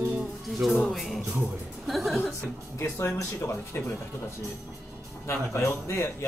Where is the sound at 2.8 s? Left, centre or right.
Left.